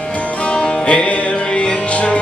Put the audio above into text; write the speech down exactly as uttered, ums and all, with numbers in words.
Every inch of